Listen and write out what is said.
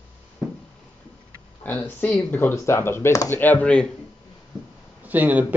And C becomes the standard. So basically every thing in the